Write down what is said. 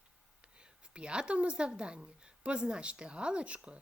В п'ятому завданні позначте галочкою.